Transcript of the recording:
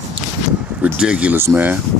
Ridiculous, man.